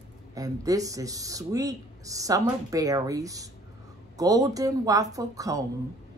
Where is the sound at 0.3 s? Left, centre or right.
Centre.